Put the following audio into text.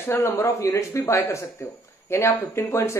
Number of units भी bye कर सकते हो। यानी आप 15.7।